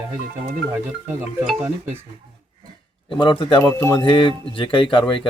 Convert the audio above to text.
आहे, ज्याच्यामध्ये भाजपचा गमछा होता आणि पैसे होते. मला वाटतं त्या बाबतीमध्ये जे काही कारवाई.